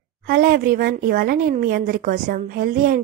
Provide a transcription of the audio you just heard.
hello everyone, ఇవాళ నేను మీ అందరి కోసం హెల్దీ అండ్